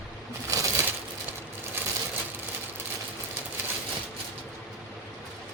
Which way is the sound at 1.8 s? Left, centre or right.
Right.